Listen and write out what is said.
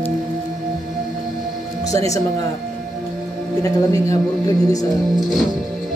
Usa ni sa mga pinakalaming nga burger diri sa.